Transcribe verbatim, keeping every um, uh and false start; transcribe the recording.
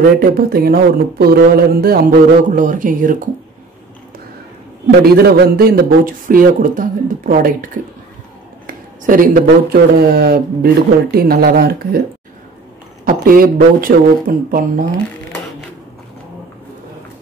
ரேட்டே பார்த்தீங்கன்னா ஒரு முப்பது ரூபாலேருந்து ஐம்பது ரூபாக்குள்ள வரைக்கும் இருக்கும். பட் இதில் வந்து இந்த பவுச் ஃப்ரீயாக கொடுத்தாங்க இந்த ப்ராடக்ட்டுக்கு. சரி, இந்த பவுச்சோட பில்டு குவாலிட்டி நல்லா தான் இருக்குது. அப்படியே பவுச்சை ஓப்பன் பண்ணால்.